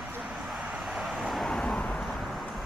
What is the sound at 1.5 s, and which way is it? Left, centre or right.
Vehicle, centre.